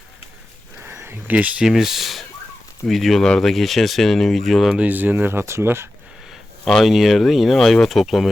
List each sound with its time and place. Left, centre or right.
0.9 s a sound: right
1.3 s speech: right
1.6 s speech: centre
4.8 s speech: right
6.8 s speech: centre